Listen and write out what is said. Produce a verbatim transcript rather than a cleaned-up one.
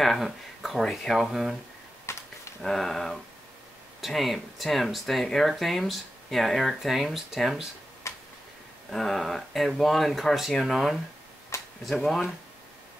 Calhoun, Corey Calhoun, uh, Thames, Thames, Eric Thames, yeah, Eric Thames, Thames, uh, and Juan Encarnacion. Is it Juan?